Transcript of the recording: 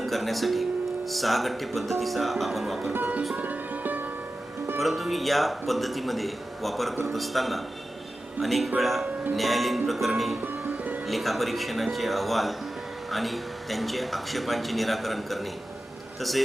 करण्यासाठी सहा गठ्ठे पद्धतीचा आपण वापर करत असतो. परंतु या पद्धतीमध्ये वापर करत असताना अनेक वेळा न्यायालयीन प्रकरणे, लेखापरीक्षणाचे अहवाल आणि त्यांचे आक्षेपांचे निराकरण करणे तसेच.